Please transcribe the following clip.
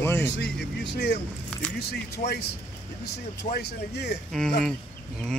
If you see him twice in a year, lucky.